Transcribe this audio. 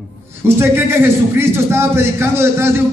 ¿Usted cree que Jesucristo estaba predicando detrás de un